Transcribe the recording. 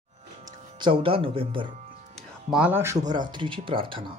14 नोव्हेंबर, माला शुभरात्रीची प्रार्थना.